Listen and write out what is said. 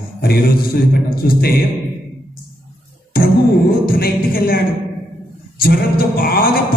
మరి ఈరోజు చూస్తే ప్రభువు తన ఇంటికి వెళ్ళాడు. జ్వరంతో బాగా.